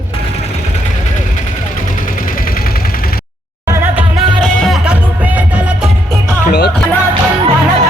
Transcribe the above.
Close.